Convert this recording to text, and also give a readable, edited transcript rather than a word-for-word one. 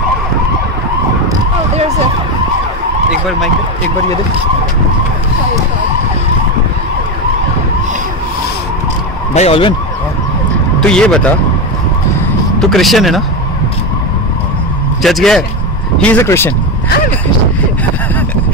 Oh, there's a. एक बार mic, एक बार ये दे। भाई ऑलविन, तू ये बता, तू क्रिश्चियन है ना? चर्च गया है? He is a Christian. I'm a Christian too.